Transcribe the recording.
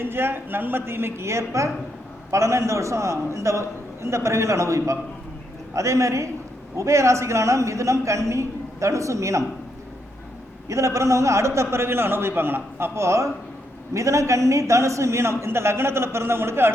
செஞ்ச நன்மை தீமைக்கு ஏற்ப பலனை இந்த வருஷம் இந்த பிறவியில் அனுபவிப்பாங்க. அதேமாதிரி உபய ராசிகளான மிதுனம், கன்னி, தனுசு, மீனம் இதில் பிறந்தவங்க அடுத்த பிறவியில் அனுபவிப்பாங்களாம். அப்போது மிதுனம், கன்னி, தனுசு, மீனம் இந்த லக்னத்தில் பிறந்தவங்களுக்கு.